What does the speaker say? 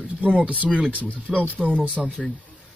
To promote a Swirlix with a float stone or something.